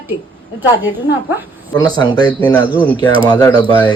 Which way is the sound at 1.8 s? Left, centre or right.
Centre.